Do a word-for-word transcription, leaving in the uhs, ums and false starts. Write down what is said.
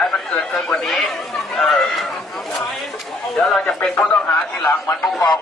ให้มันเกิดเกินกว่านี้ เออ เดี๋ยวเราจะเป็นผู้ต้องหาทีหลังเหมือนผู้กอง